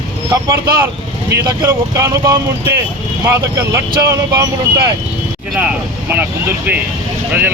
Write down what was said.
ఖబర్దార్, మీ దగ్గర ఒక్క అణుబాంబు ఉంటే మా దగ్గర లక్షల అణుబాంబులు ఉంటాయి. మన కుందుర్పి ప్రజల.